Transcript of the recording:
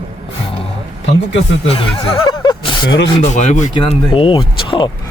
아, 방구 꼈을 때도 이제 열어준다고 알고 있긴 한데. 오, 차.